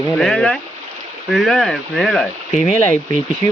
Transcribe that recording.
Mail आहे, पिल्लं नाही, मेल आहे. फिमेल आहे. पिशवी.